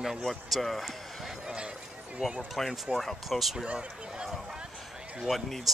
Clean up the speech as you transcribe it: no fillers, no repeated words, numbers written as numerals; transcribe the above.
What we're playing for, how close we are, what needs